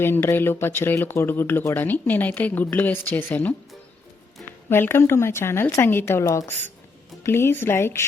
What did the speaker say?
ఎండ్రాయిలు, పచ్చిరొయ్యలు, కోడిగుడ్లు కూడా. నేనైతే గుడ్లు వేసి చేశాను. Welcome to my channel Sangeetha vlogs. Please like,